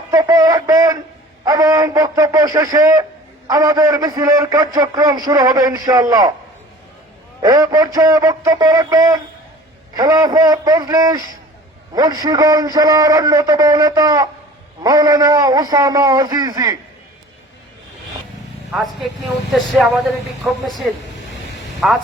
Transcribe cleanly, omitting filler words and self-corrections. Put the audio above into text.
বক্তব্য রাখবেন এবং বক্তব্য শেষে আমাদের মিছিলের কার্যক্রম শুরু হবে ইনশাআল্লাহ। এ পর্যায়ে বক্তব্য রাখবেন খেলাফত মজলিস মুন্সিগঞ্জ জেলার অন্যতম নেতা মাওলানা উসামা আজিজি। আজকে কি উদ্দেশ্যে আমাদের এই বিক্ষোভ মিছিল? আজ।